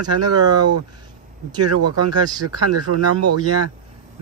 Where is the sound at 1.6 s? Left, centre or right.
Right.